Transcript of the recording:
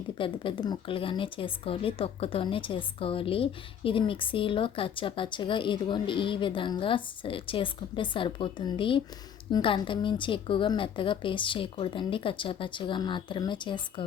ఇది పెద్ద పెద్ద ముక్కలుగానే చేసుకోవాలి, తొక్కతోనే చేసుకోవాలి. ఇది మిక్సీలో కచ్చపచ్చగా ఇదిగోండి ఈ విధంగా చేసుకుంటే సరిపోతుంది. ఇంకా అంతకుమించి ఎక్కువగా మెత్తగా పేస్ట్ చేయకూడదండి, కచ్చాపచ్చగా మాత్రమే చేసుకోవాలి.